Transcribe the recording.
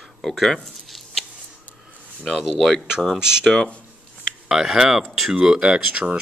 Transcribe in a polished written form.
Okay, now the like term step. I have two x terms.